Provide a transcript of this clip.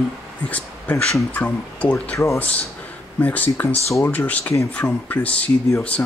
Expansion from Port Ross, Mexican soldiers came from Presidio of San